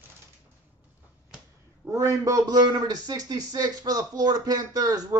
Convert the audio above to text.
Rainbow blue number to 66 for the Florida Panthers,